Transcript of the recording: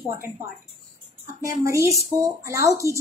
Important part, अपने मरीज को अलाउ कीजिए।